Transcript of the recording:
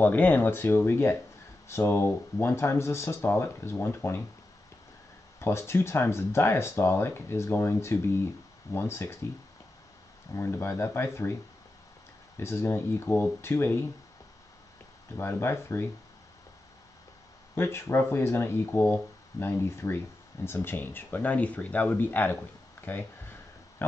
Plug it in, let's see what we get. So 1 times the systolic is 120, plus 2 times the diastolic is going to be 160. And we're going to divide that by 3. This is going to equal 280 divided by 3, which roughly is going to equal 93 and some change. But 93, that would be adequate, okay? Now